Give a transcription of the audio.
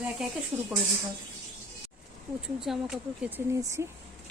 একে একে শুরু করে দিতে হবে। প্রচুর জামা কাপড় কেচে নিয়েছি।